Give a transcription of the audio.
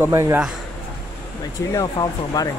Của mình là 79 Lê Hồng Phong, phường Ba Đình.